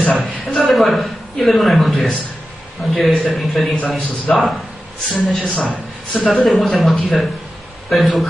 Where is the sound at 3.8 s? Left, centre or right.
Centre.